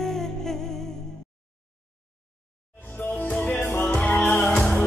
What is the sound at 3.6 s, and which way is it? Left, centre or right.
Music, left.